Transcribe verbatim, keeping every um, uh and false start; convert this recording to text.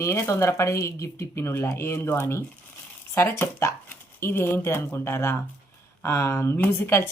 నేనే తొందరపడి గిఫ్ట్ ఇప్పినుల్లా ఏందో అని. సరే చెప్తా, ఇది ఏంటిది అనుకుంటారా? మ్యూజికల్.